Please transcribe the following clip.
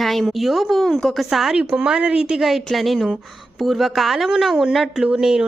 యోబు ఇంకొకసారి ఉపమాన రీతిగా ఇట్లనెను, పూర్వకాలమున ఉన్నట్లు నేను.